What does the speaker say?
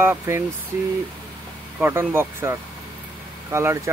Fancy cotton boxer, colour.